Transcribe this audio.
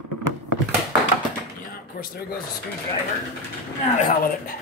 Yeah, of course, there goes the screwdriver. Now the hell with it.